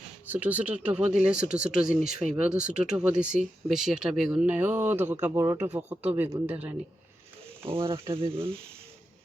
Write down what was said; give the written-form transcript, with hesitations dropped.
ছোটো ছোটো টপও দিলে ছোটো ছোটো জিনিস পাইবা। ও তো ছোটো টপও দিছি, বেশি একটা বেগুন নাই। ও দেখো, বড় টপ, কত বেগুন দেখানি। ও আর একটা বেগুন।